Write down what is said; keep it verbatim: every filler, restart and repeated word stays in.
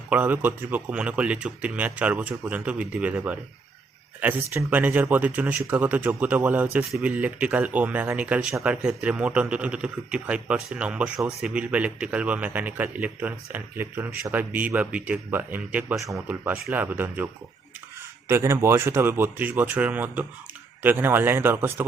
করা হবে। কর্তৃপক্ষ মনে করলে চুক্তির মেয়াদ চার বছর পর্যন্ত বৃদ্ধি পেতে পারে। অ্যাসিস্ট্যান্ট ম্যানেজার পদের জন্য শিক্ষাগত যোগ্যতা বলা হয়েছে, সিভিল, ইলেকট্রিক্যাল ও মেকানিক্যাল শাখার ক্ষেত্রে মোট অন্তত অন্তত fifty five percent নম্বর সহ সিভিল বা ইলেকট্রিক্যাল বা mechanical, electronics and electronics শাখায় বি বা বিটেক বা এমটেক বা সমতুল পাশ হলে আবেদনযোগ্য। তো এখানে বয়স হতে হবে বত্রিশ বছরের মধ্যে। তো এখানে অনলাইনে দরখাস্ত।